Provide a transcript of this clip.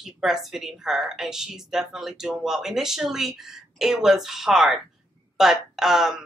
Keep breastfeeding her, and she's definitely doing well. Initially, it was hard, but